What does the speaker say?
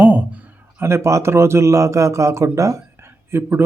అని పాత రోజుల్లాగా కాకుండా ఇప్పుడు.